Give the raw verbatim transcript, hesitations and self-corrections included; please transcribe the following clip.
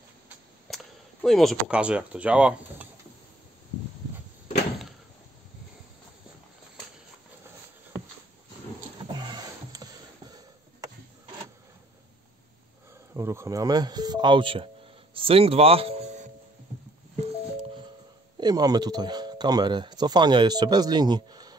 No i może pokażę, jak to działa. Uruchamiamy w aucie Sync dwa i mamy tutaj kamerę cofania jeszcze bez linii.